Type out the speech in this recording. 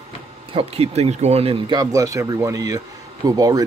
Help keep things going, and God bless every one of you who have already.